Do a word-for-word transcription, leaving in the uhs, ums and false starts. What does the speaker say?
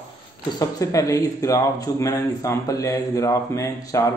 तो सबसे पहले इस ग्राफ जो मैंने एग्जांपल लिया है, इस ग्राफ में चार।